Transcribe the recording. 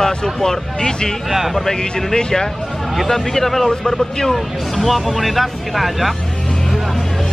Support gizi, memperbaiki gizi Indonesia, kita bikin namanya Lawless Barbecue. Semua komunitas kita ajak.